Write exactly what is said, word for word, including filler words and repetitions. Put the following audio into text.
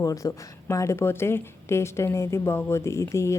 మాడిపోతే taste అనేది బాగోదు. ఇది.